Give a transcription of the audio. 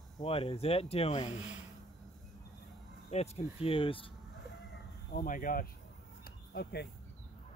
What is it doing? It's confused. Oh my gosh. Okay.